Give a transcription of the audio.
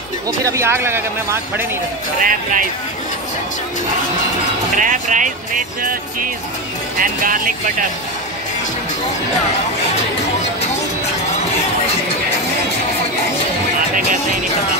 वो फिर अभी आग लगा के मैं वहाँ खड़े नहीं रह सकता। Crab rice with cheese and garlic butter. आते कैसे ही नहीं पता।